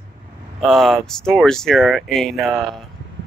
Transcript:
Stores here in.